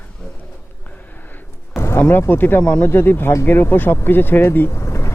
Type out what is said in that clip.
আমরা প্রতিটা মানুষ যদি ভাগ্যের উপর সব কিছু ছেড়ে দিই,